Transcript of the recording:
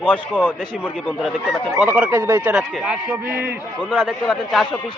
বয়স্ক দেশি মুরগি বন্ধুরা দেখতে পাচ্ছেন। কত করে কেজি বেচছেন আজকে? 420। বন্ধুরা দেখতে পাচ্ছেন 420।